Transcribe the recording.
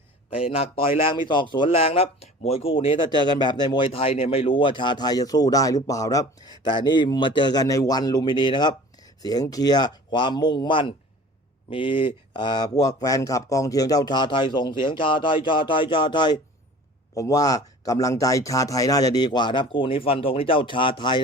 เตะหนักต่อยแรงมีศอกสวนแรงนะครับมวยคู่นี้ถ้าเจอกันแบบในมวยไทยเนี่ยไม่รู้ว่าชาไทยจะสู้ได้หรือเปล่านะครับ แต่นี่มาเจอกันในวันลุมพินีนะครับ เสียงเชียร์ความมุ่งมั่น มี พวกแฟนคลับกองเชียร์เจ้าชาไทยส่งเสียงชาไทยชาไทยชาไทย ผมว่ากำลังใจชาไทยน่าจะดีกว่านะครับคู่นี้ฟันธงที่เจ้าชาไทย